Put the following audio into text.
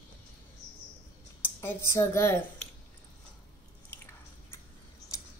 It's so good.